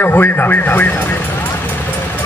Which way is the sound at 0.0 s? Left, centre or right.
Left.